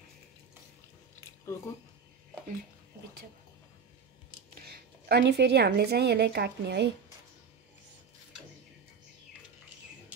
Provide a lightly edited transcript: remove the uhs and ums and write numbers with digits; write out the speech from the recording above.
अनि फेरि हामीले चाहिँ यसलाई काट्ने है।